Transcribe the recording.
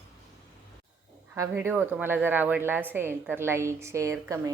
हा व्हिडिओ तुम्हाला जर आवडला असेल तर like, share, comment.